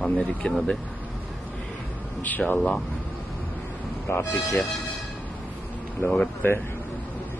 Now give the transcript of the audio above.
വന്നിരിക്കുന്നത്. ഇൻഷാ അല്ലാഹ് പ്രാർത്ഥിക്കുക. ലോകത്തെ.